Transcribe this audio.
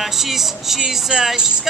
She's got.